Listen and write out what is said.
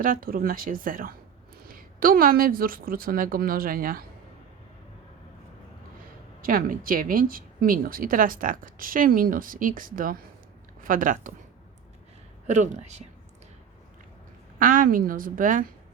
Kwadratu równa się 0. Tu mamy wzór skróconego mnożenia. Gdzie mamy 9 minus. I teraz tak, 3 minus x do kwadratu równa się a minus b.